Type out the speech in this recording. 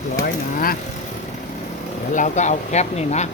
ร้อยนะ เดี๋ยวเราก็เอาแคปนี่นะ